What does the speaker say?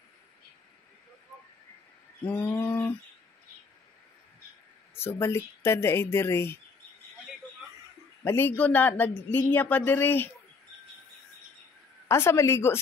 So baliktad ay dire. Maligo na, naglinya pa dire. Asa maligo?